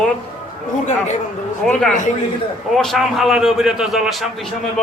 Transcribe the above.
ও শ্যাম হালারে অবিরত জল শান্তি।